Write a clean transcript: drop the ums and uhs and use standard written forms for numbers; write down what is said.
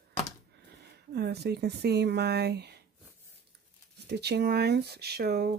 So you can see my stitching lines show